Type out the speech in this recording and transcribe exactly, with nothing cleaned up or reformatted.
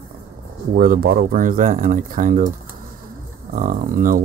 where the bottle opener is at, and I kind of um, know.